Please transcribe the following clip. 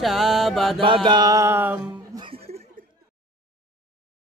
বাদাম। বাদাম।